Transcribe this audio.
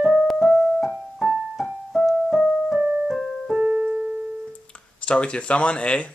Start with your thumb on A,